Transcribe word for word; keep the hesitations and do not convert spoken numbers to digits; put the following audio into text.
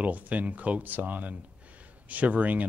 Little thin coats on and shivering.